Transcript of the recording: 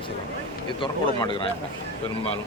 இது திறக்க விட மாட்டேங்கிறான் இப்போ பெரும்பாலும்.